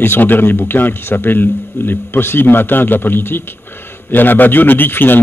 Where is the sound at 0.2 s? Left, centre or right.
Left.